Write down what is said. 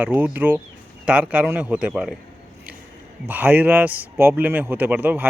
রৌদ্র, তার কারণে হতে পারে, ভাইরাস প্রবলেমে হতে পারে। তবে।